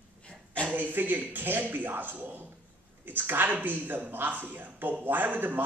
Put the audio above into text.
And they figured it can't be Oswald. It's got to be the mafia. But why would the